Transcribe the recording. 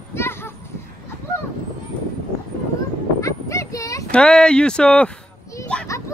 Hey, Yusuf.